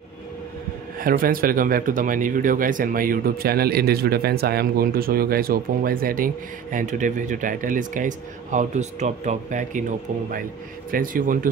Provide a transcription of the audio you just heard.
Hello friends, welcome back to the my new video guys and my YouTube channel. In this video friends, I am going to show you guys Oppo mobile setting, and today video title is guys how to stop TalkBack in Oppo mobile. Friends, you want to